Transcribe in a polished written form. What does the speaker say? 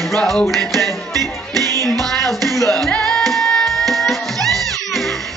Road. It said 15 miles to the Love Shack.